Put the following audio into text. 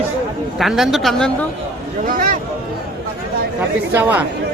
টান দেন তো, টান দেন তো। 26 চাওয়া।